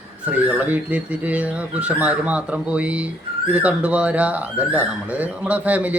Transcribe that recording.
സ്ത്രീകളുടെ വീട്ടിലിരുത്തിയിട്ട് പുരുഷന്മാർ മാത്രം പോയി ഇത് കണ്ടുപോരാ, അതല്ല. നമ്മൾ നമ്മുടെ ഫാമിലി.